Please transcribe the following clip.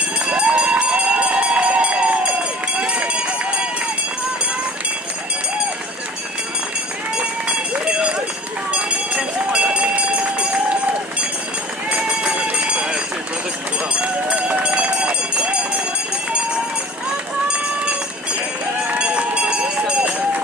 Two brothers as well.